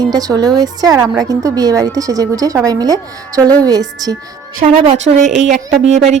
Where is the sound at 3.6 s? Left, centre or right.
Right.